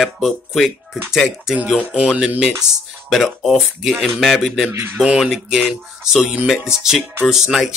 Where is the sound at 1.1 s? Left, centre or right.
Centre.